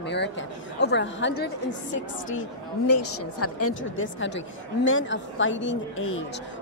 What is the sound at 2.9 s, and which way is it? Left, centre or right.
A woman's voice, left.